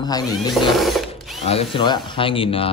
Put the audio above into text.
2000 xin lỗi ạ, 2000.